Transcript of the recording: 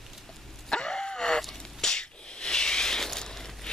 Ah!